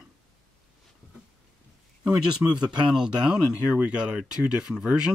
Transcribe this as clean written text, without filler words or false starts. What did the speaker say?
And we just move the panel down, and here we got our two different versions.